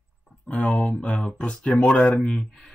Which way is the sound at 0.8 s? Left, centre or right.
Left.